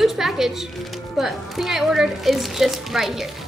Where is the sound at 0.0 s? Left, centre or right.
Centre.